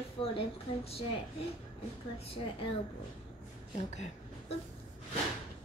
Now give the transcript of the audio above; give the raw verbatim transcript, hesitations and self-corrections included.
Foot and punch her and push her elbow. Okay.